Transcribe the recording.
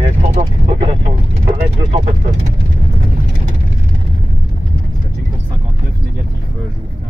Forte densité de population, il paraît 200 personnes. Dispatching pour 59 négatif, je vous fais.